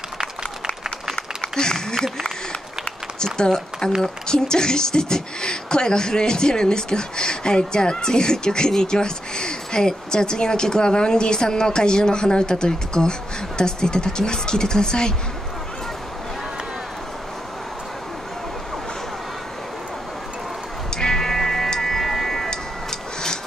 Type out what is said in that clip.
ちょっと緊張してて声が震えてるんですけど、はい、じゃあ次の曲に行きます。はい、じゃあ次の曲は Vaundy さんの怪獣の花唄という曲を歌わせていただきます。聴いてください。